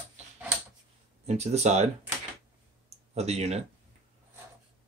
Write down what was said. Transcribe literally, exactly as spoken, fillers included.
into the side of the unit.